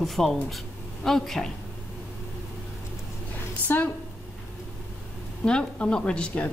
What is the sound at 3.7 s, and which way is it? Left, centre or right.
Speech, left.